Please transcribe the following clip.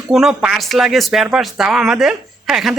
কোনো পার্টস লাগে, spare parts, তাও আমাদের, হ্যাঁ, এখান।